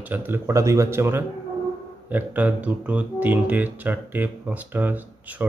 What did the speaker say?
4। তাহলে কটা 2 পাচ্ছি আমরা? একটা, দুটো, তিনটে, চারটে, পাঁচটা, ছটা।